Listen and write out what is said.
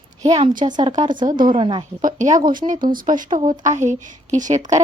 हे आमच्या सरकारचं धोरण आहे. या घोषणेतून स्पष्ट होत आहे की शेतकऱ्यांना.